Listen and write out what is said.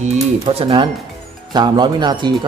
เพราะฉะนั้น 300 วินาทีก็